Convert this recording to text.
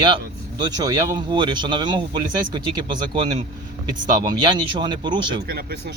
Я до чого? Я вам говорю, що на вимогу поліцейського тільки по законним підставам. Я нічого не порушив. Таке написано.